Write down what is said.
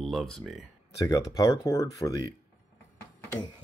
Loves me. Take out the power cord for the